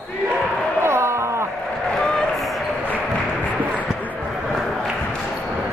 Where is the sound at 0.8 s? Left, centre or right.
Right.